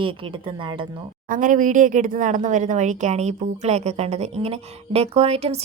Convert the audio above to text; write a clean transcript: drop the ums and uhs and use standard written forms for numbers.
ഒക്കെ എടുത്ത് നടന്നു. അങ്ങനെ വീഡിയോ ഒക്കെ എടുത്ത് നടന്നു വരുന്ന വഴിക്കാണ് ഈ പൂക്കളെയൊക്കെ കണ്ടത്. ഇങ്ങനെ ഡെക്കോർ ഐറ്റംസ്.